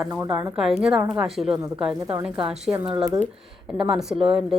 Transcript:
കാരണം കൊണ്ടാണ് കഴിഞ്ഞ തവണ കാശിയിൽ വന്നത്. കഴിഞ്ഞ തവണ കാശി എന്നുള്ളത് എന്റെ മനസ്സിലോ എന്റെ.